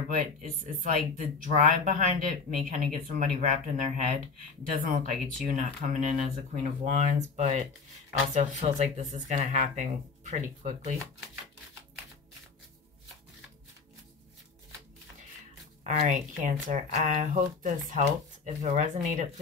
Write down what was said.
But it's like the drive behind it may kind of get somebody wrapped in their head. It doesn't look like it's you not coming in as a Queen of Wands, but also feels like this is going to happen pretty quickly. All right, Cancer, I hope this helped. If it resonated,